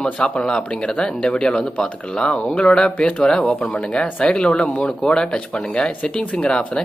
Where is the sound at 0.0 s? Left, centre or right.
Left.